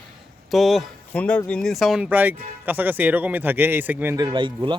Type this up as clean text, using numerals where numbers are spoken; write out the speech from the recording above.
তো হোন্ডার engine sound প্রায় কাছাকাছি এরকমই থাকে এই সেগমেন্টের বাইকগুলো।